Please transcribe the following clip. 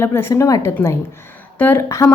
प्रसन्न वाटत नाही. तर हा.